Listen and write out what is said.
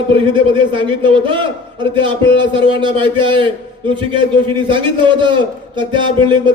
परिषदेमध्ये सांगितलं होतं आणि ते आपल्याला सर्वांना माहिती आहे. ऋषिकेश जोशींनी सांगितलं होतं का त्या बिल्डिंग.